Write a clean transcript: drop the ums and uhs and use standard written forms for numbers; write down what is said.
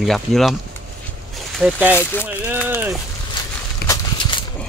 Gặp dữ lắm. Thịt kè chúng ơi.